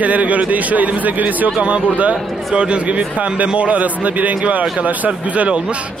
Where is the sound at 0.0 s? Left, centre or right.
Right.